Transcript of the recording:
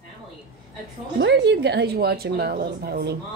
Where are you guys watching My Little Pony?